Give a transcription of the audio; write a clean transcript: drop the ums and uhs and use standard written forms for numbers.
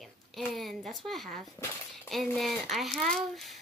And that's what I have. And then I have